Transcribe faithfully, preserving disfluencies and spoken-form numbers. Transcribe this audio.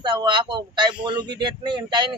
आखो काही बोलू बी देत नाही आणि काही नाही.